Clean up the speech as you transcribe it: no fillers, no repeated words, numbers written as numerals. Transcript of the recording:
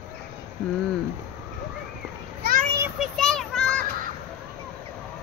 Sorry if we say it wrong.